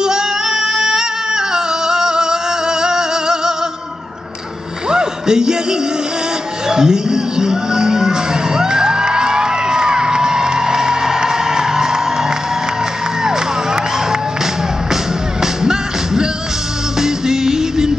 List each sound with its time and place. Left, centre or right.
0.0 s yodeling: right
2.8 s music: right
4.8 s a sound: right
6.7 s music: right
15.4 s music: right